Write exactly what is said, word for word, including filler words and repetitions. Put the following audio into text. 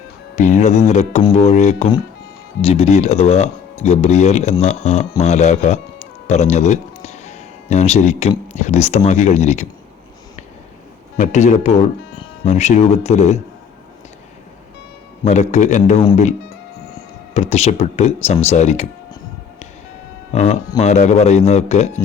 പിന്നീടത് നിലക്കുമ്പോഴേക്കും ജിബ്രീൽ അഥവാ ഗബ്രിയേൽ എന്ന ആ മാലാഖ പറഞ്ഞത് ഞാൻ ശരിക്കും ഹൃദിസ്ഥമാക്കി കഴിഞ്ഞിരിക്കും. മറ്റു ചിലപ്പോൾ മനുഷ്യരൂപത്തിൽ മലക്ക് എന്റെ മുമ്പിൽ പ്രത്യക്ഷപ്പെട്ട് സംസാരിക്കും. ആ മാലാഖ പറയുന്നതൊക്കെ.